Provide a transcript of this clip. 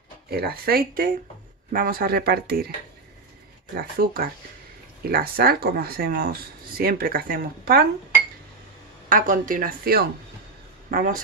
El aceite, vamos a repartir el azúcar y la sal como hacemos siempre que hacemos pan. A continuación vamos